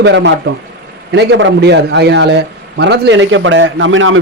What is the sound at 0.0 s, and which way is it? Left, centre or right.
A man's voice, right.